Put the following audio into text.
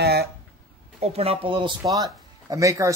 Open up a little spot and make our.